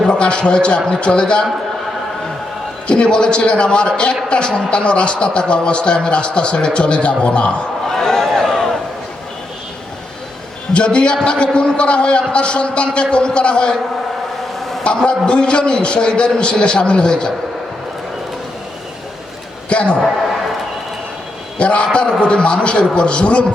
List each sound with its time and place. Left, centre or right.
0.0 s a man's voice: left
2.8 s speech: left
7.9 s a sound: centre
10.8 s speech: left
14.8 s speech: left
19.7 s speech: left
21.6 s speech: left